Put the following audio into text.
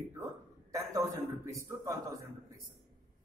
To 10,000 rupees to 12,000 rupees.